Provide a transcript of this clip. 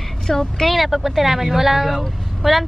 So, kanina pagpunta namin, walang